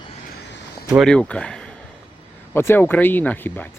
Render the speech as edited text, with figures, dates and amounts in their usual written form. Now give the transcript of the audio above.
Тварюка. Оце Україна хіба.